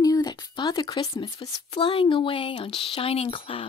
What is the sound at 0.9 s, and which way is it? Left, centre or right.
Speech, left.